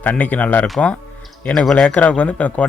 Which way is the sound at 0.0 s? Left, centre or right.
Left.